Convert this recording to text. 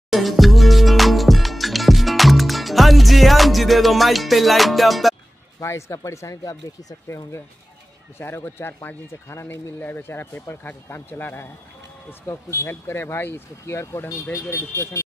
हाँ जी, हाँ जी, दे दो माइक पे लाइट अप। भाई इसका परेशानी तो आप देख ही सकते होंगे, बेचारे को 4-5 दिन से खाना नहीं मिल रहा है, बेचारा पेपर खा के काम चला रहा है। इसको कुछ हेल्प करे भाई, इसको QR code हम भेज दे रहे डिस्क्रिप्शन।